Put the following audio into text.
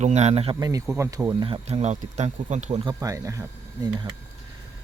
โรงงานนะครับ ไม่มี cruise control นะครับ ทางเราติดตั้ง cruise control เข้าไปนะครับ นี่นะครับ